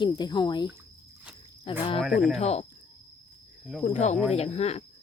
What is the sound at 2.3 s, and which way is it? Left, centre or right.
Speech, left.